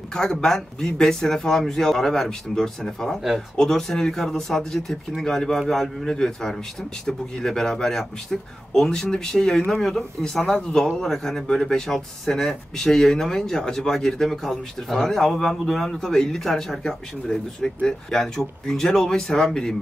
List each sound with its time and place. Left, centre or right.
0.1 s speech: centre